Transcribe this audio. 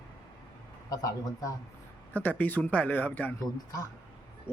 ปราสาทเป็นคนสร้าง ตั้งแต่ปี08เลยเหรอครับอาจารย์ 09